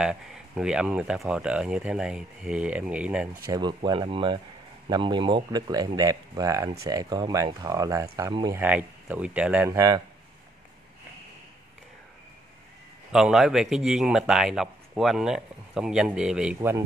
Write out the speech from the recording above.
Người âm người ta phò trợ như thế này thì em nghĩ là sẽ vượt qua năm 51 rất là êm đẹp và anh sẽ có mạng thọ là 82 tuổi trở lên ha. Còn nói về cái duyên mà tài lộc của anh á, công danh địa vị của anh.